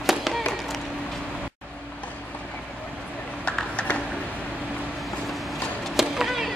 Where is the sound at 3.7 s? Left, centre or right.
Left.